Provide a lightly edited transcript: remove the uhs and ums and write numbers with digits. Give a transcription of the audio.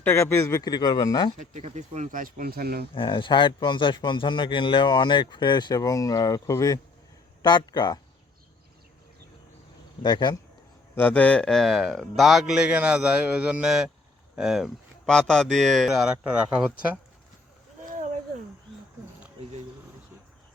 টাকা পিস বিক্রি করবেন না? 60 টাকা পিস, 50, 55। হ্যাঁ, 60, 50, 55 কিনলেও অনেক ফ্রেশ এবং খুবই টাটকা। দেখেন, যাতে দাগ লেগে না যায় ওই জন্যে পাতা দিয়ে আর একটা রাখা হচ্ছে।